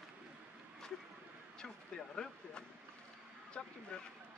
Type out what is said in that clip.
ឈូសផ្ទះរើផ្ទះចាប់ជំរិត។